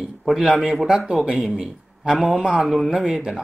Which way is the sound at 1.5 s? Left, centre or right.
Centre.